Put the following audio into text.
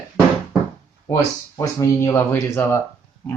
Ось мені Ніла вирізала.